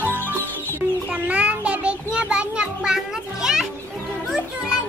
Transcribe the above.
Teman-teman, bebeknya banyak banget ya. Lucu-lucu lagi.